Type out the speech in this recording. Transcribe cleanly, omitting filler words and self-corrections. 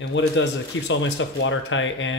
And what it does is it keeps all my stuff watertight and